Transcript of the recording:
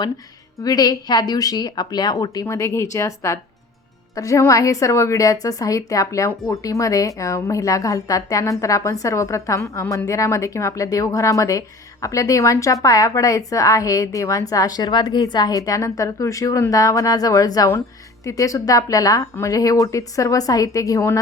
पण विडे ह्या दिवशी आपल्या ओटीमध्ये घ्यायचे असतात. तर जेव्हा हे सर्व विड्याचं साहित्य आपल्या ओटीमध्ये महिला घालतात, त्यानंतर आपण सर्वप्रथम मंदिरामध्ये किंवा आपल्या देवघरामध्ये आपल्या देवांच्या पाया पडायचं आहे, देवांचा आशीर्वाद घ्यायचा आहे. त्यानंतर तुळशी वृंदावनाजवळ जाऊन तिथेसुद्धा आपल्याला म्हणजे हे ओटीत सर्व साहित्य घेऊन.